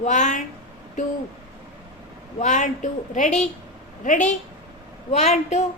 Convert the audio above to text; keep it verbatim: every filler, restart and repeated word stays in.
One two one two ready ready one two.